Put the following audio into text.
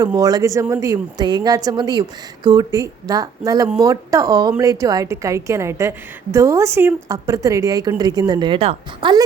മുളക് ചമ്മന്തിയും തേങ്ങാ ചമ്മന്തിയും കൂട്ടി ദാ നല്ല മുട്ട ഓംലേറ്റുമായിട്ട് കഴിക്കാനായിട്ട് ദോശയും അപ്പുറത്ത് റെഡിയായിക്കൊണ്ടിരിക്കുന്നുണ്ട് കേട്ടോ. അല്ല.